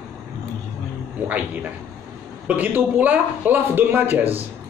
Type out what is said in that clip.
Muayyinah. Begitu pula lafdun majaz.